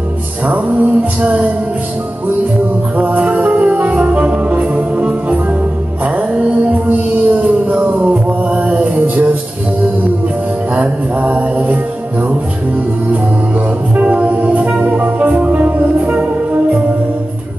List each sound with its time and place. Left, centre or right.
0.5 s music: right
3.0 s music: right
10.7 s music: right
13.9 s music: right